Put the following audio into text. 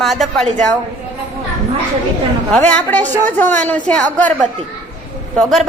અદબ પાડી જાઓ. હવે આપણે શું જોવાનું છે? અગરબત્તી. તો અગરબત્તી.